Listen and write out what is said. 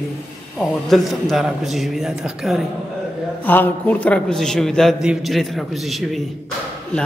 او دلته هم دا راکوزې شوي، دا ته ښکاري هغه کور ته راکوزې شوي، دا دې حجرې ته راکوزې شوي دي.